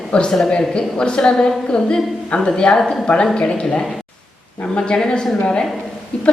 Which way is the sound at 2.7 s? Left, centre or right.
Centre.